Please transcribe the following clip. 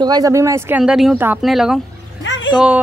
तो गाइस अभी मैं इसके अंदर ही हूँ, तापने लगा हूँ। तो।